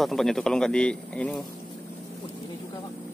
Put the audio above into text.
Tempatnya tuh kalau nggak di ini. Wih, ini juga, Bang.